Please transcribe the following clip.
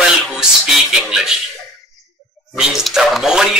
Who speak English. Means the more you